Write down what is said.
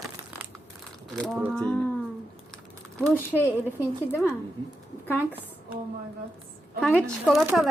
Bu da proteini. Bu şey Elif'inki değil mi? Kanks. Oh my god. Kanka çikolatalı.